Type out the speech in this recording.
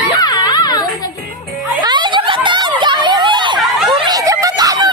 Ayo cepetan, Kak Umi. Umi cepetan.